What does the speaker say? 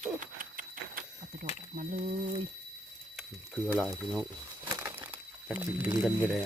เอาแต่ดอกออกมาเลย คืออะไรพี่น้อง จักสิดึงกันไปได้